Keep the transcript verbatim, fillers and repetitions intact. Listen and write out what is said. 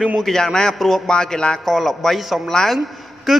ឬមួយក៏យ៉ាងណាព្រោះបើកីឡាករល្បីសុំឡើងគឺ។